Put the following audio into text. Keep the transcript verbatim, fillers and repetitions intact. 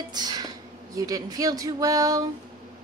You didn't feel too well.